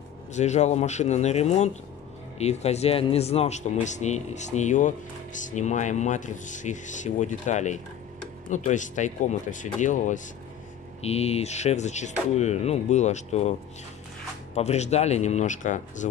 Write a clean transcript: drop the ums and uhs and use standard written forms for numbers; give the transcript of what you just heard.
Заезжала машина на ремонт, и хозяин не знал, что мы с нее снимаем матрицу с их всего деталей. Ну, то есть тайком это все делалось. И шеф зачастую, ну, было, что повреждали немножко.